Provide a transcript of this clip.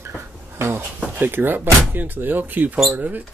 I'll take you right back into the LQ part of it.